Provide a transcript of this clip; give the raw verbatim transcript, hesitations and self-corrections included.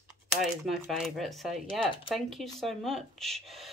That is my favourite. So yeah, thank you so much.